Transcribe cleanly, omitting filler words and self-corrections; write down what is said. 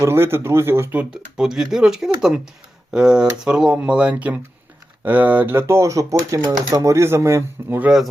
Сверлити, друзі, ось тут по дві дирочки, ну там сверлом маленьким, для того, щоб потім саморізами вже.